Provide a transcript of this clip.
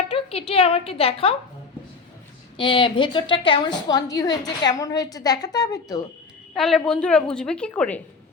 কেটে আমাকে দেখাও, ভেতরটা কেমন স্পঞ্জি হয়েছে, কেমন হয়েছে দেখাতে হবে তো, তাহলে বন্ধুরা বুঝবে কি করে।